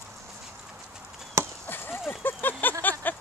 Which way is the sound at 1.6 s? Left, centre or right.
Left.